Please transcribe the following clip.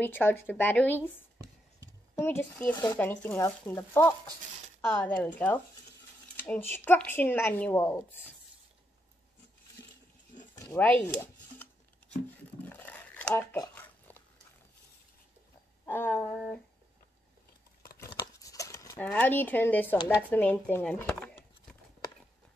Recharge the batteries. Let me just see if there's anything else in the box. Ah, there we go. Instruction manuals. Right. Okay. Now how do you turn this on? That's the main thing I'm here.